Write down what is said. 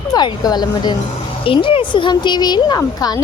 வாழ்க வளமுடன். இன்றைய சுகம் டிவியில் நாம் காண